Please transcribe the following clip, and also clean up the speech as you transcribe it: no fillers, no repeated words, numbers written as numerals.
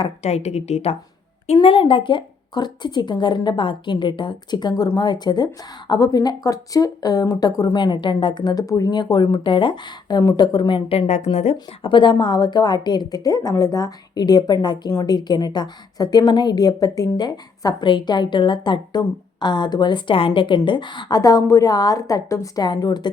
കറക്റ്റായിട്ട് കിട്ടിയിട്ടോ. ഇന്നലെ ഉണ്ടാക്കിയ കുറച്ച് ചിക്കൻ കറിന്റെ ബാക്കിയുണ്ട് കേട്ടോ, ചിക്കൻ കുറുമ വെച്ചത്. അപ്പോൾ പിന്നെ കുറച്ച് മുട്ടക്കുറുമയാണ് കേട്ടോ ഉണ്ടാക്കുന്നത്. പുഴുങ്ങിയ കോഴിമുട്ടയുടെ മുട്ടക്കുറുമയാണ് കേട്ടോ ഉണ്ടാക്കുന്നത്. അപ്പോൾ ഇതാ മാവൊക്കെ വാട്ടിയെടുത്തിട്ട് നമ്മളിതാ ഇടിയപ്പം ഉണ്ടാക്കിക്കൊണ്ടിരിക്കുകയാണ് കേട്ടോ. സത്യം പറഞ്ഞാൽ ഇടിയപ്പത്തിന്റെ സെപ്പറേറ്റ് ആയിട്ടുള്ള തട്ടും അതുപോലെ സ്റ്റാൻഡൊക്കെ ഉണ്ട്. അതാകുമ്പോൾ ഒരു 6 തട്ടും സ്റ്റാൻഡും കൊടുത്ത്.